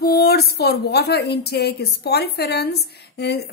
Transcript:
Pores for water intake is poriferans.